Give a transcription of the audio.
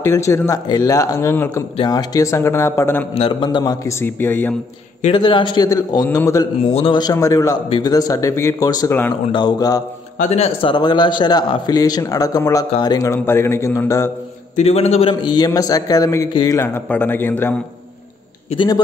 പാർട്ടിയിൽ ചേരുന്ന എല്ലാ അംഗങ്ങൾക്കും രാഷ്ട്രീയ സംഘടനാ പഠനം നിർബന്ധമാക്കി CPIM. ഇടതു രാഷ്ട്രീയത്തിൽ 1 മുതൽ 3 വർഷം വരെയുള്ള വിവിധ സർട്ടിഫിക്കറ്റ് കോഴ്സുകളാണ് ഉണ്ടാവുക. അതിന് സർവകലാശാല അഫിലിയേഷൻ അടക്കമുള്ള കാര്യങ്ങളും പരിഗണിക്കുന്നുണ്ട്. തിരുവനന്തപുരം EMS academic കീഴിലാണ് പഠനകേന്ദ്രം. ഇതിന്.